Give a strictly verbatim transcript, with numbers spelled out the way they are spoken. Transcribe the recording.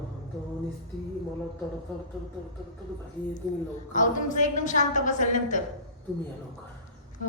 तो निस्ती मला तड तड तड तड तड तड झाली आहे. तुम्ही लवकर. अहो, तुमचं एकदम शांत बसेल नंतर. तुम्ही या लवकर.